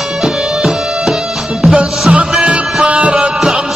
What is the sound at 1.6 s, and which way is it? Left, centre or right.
Music, centre.